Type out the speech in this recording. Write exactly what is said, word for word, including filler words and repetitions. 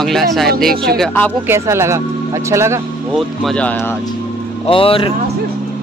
बंगला साहिब देख चुके हैं। आपको कैसा लगा? अच्छा लगा? बहुत मज़ा आया आज। और।